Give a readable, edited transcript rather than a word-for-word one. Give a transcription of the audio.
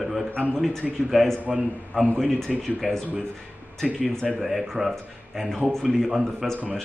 At work. I'm going to take you guys on, I'm going to take you guys with, take you inside the aircraft, and hopefully on the first commercial.